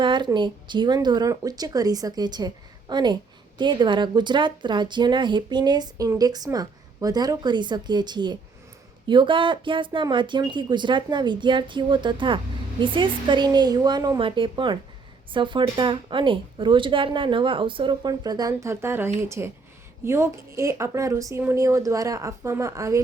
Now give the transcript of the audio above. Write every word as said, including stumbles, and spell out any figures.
પરિવારને જીવન ધોરણ ઉચ્ચ કરી શકે છે અને તે દ્વારા ગુજરાત રાજ્યના હેપીનેસ ઇન્ડેક્સમાં વધારો કરી શકીએ છીએ. યોગાભ્યાસના માધ્યમથી ગુજરાતના વિદ્યાર્થીઓ તથા વિશેષ કરીને યુવાનો માટે પણ સફળતા અને રોજગારના નવા અવસરો પણ પ્રદાન થતા રહે છે. યોગ એ આપણા ઋષિમુનિઓ દ્વારા આપવામાં આવેલ.